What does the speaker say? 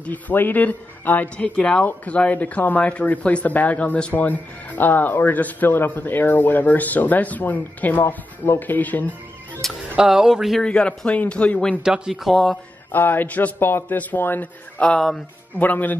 Deflated. I take it out because I had to come. I have to replace the bag on this one, or just fill it up with air or whatever. So this one came off location. Over here you got a Play Until You Win Ducky Claw. I just bought this one. What I'm going to